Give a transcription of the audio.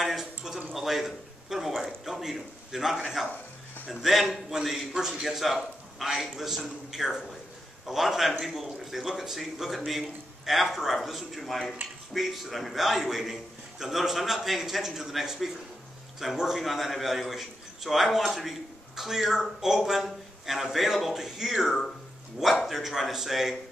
Is put them, allay them, put them away. Don't need them. They're not going to help. And then when the person gets up, I listen carefully. A lot of times people, if they look at me after I've listened to my speech that I'm evaluating, they'll notice I'm not paying attention to the next speaker. So I'm working on that evaluation. So I want to be clear, open, and available to hear what they're trying to say.